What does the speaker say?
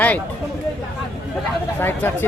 60 60 চাচ্ছি।